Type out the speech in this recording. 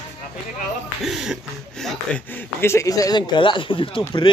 Iki sing galak YouTuber.